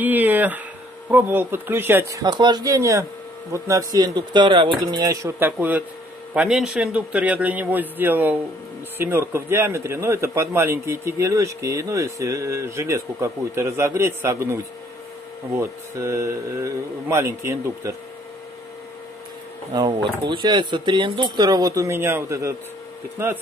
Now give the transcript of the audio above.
И пробовал подключать охлаждение вот на все индуктора. Вот у меня еще такой вот поменьше индуктор я для него сделал, семерка в диаметре, но это под маленькие тигелечки, и ну если железку какую-то разогреть, согнуть, вот, маленький индуктор. Вот, получается три индуктора, вот у меня вот этот 15.